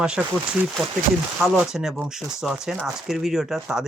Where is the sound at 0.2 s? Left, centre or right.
Right.